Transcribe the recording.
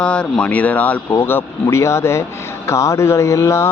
மனிதரால் போக முடியாத காடுகளையெல்லாம்.